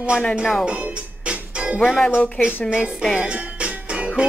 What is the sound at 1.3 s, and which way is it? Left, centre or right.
Music, right.